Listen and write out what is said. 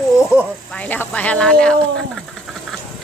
ไปแล้วไปหาร้านแล้ว